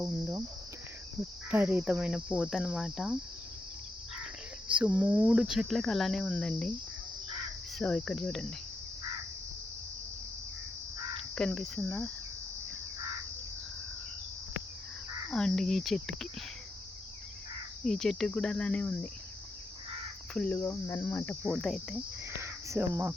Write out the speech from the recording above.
ఉందో, విపరీతమైన పూత అనమాట. సో 3 చెట్లకు అలానే ఉందండి. సో ఇక్కడ చూడండి, కనిపిస్తుందా? అండ్ ఈ చెట్టుకి కూడా అలానే ఉంది, ఫుల్గా ఉందన్నమాట పూత అయితే. సో మా